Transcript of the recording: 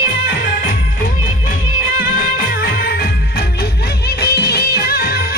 कोई कहे राधा, कोई कहे मीरा।